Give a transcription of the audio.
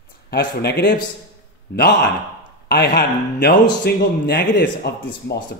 As for negatives, none. I had no single negatives of this Mazda.